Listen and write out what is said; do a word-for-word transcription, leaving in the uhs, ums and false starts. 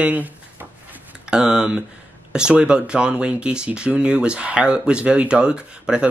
Um, a story about John Wayne Gacy Junior was was very dark, but I thought